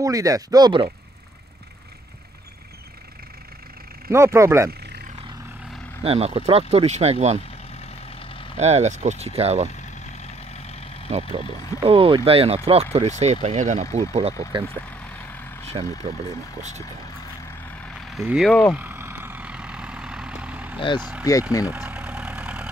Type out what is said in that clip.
Pulides, dobro. No problem. Nem, akkor traktor is megvan. El lesz koszcsikálva. No problem. Úgy bejön a traktor, és szépen jeden a pulpolako kentre. Semmi probléma, koszcsikálva. Jó. Ez 5 minut.